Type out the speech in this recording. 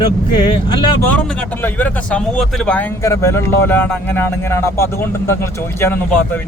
ഇവരൊക്കെ അല്ല, വേറൊന്നും കേട്ടല്ലോ, ഇവരൊക്കെ സമൂഹത്തിൽ ഭയങ്കര വിലയുള്ളവരാണ്, അങ്ങനെയാണ് ഇങ്ങനെയാണ്. അപ്പൊ അതുകൊണ്ട് എന്താ നിങ്ങൾ ചോദിക്കാനൊന്നും പോകാത്ത?